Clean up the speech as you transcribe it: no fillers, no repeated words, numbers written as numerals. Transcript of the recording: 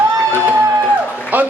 On